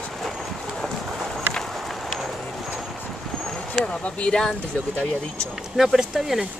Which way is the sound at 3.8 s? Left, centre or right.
Left.